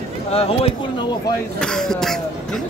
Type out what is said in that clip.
هو يقول انه هو فايز.